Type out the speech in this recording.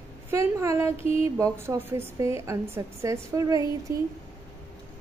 Film हालांकि box office पे unsuccessful रही थी।